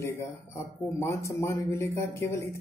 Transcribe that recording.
मिलेगा, आपको मान सम्मान भी मिलेगा। केवल।